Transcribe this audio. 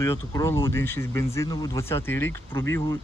Toyota Corolla 1.6 бензинову, 20 рік, пробігу.